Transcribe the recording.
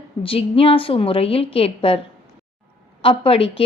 ஜிக்ஞாசு முறையில் கேட்பர். அப்படி.